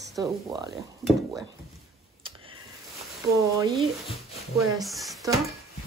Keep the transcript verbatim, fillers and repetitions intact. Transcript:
Uguale due. Poi questo.